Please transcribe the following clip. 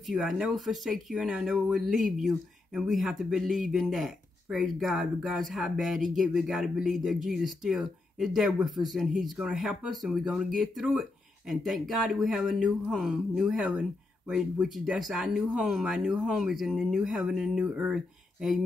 You. I never forsake you and I never will leave you. And we have to believe in that. Praise God. Regardless how bad it gets, we got to believe that Jesus still is there with us and he's going to help us and we're going to get through it. And thank God that we have a new home, new heaven, which that's our new home. Our new home is in the new heaven and new earth. Amen.